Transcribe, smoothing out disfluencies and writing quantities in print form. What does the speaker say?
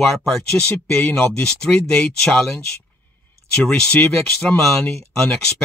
Are participating of this 3-day challenge to receive extra money, unexpected.